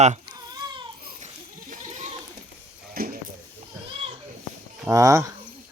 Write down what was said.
हाँ।